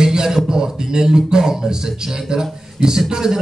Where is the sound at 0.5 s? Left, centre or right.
Centre.